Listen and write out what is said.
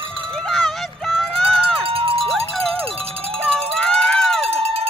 You got this, Donna! Woo! Go Rev!